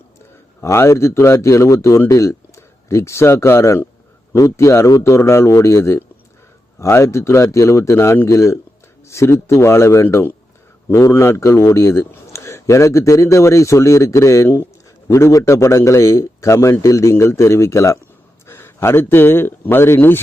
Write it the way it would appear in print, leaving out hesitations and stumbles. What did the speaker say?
1971இல் ரிக்ஷாக்காரன் 161 நாள் ஓடியது. 1974இல் சிரித்து வாழ வேண்டும் 100 நாட்கள் ஓடியது. எனக்கு தெரிந்தவரை சொல்லியிருக்கிறேன். விடுபட்ட படங்களை கமெண்டில் நீங்கள் தெரிவிக்கலாம். அடுத்து மதுரை நியூஸ்.